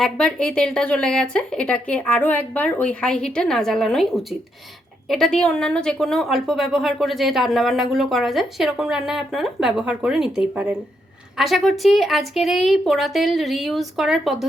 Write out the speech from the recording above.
একবার এই তেলটা জ্বলে গেছে, এটাকে আরও একবার ওই হাই হিটে না জ্বালানোই উচিত। এটা দিয়ে অন্যান্য যে কোনো অল্প ব্যবহার করে যে রান্নাবান্নাগুলো করা যায় সেরকম রান্নায় আপনারা ব্যবহার করে নিতেই পারেন। আশা করছি আজকের এই পোড়া তেল রিইউজ করার পদ্ধতি।